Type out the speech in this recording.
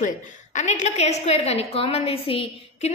అన్నిట్లో k square కానీ common తీసి కింద.